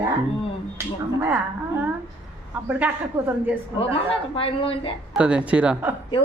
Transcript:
అమ్మాయా అప్పటికే అక్క కూతురు చేసుకున్నా. అదే చీర.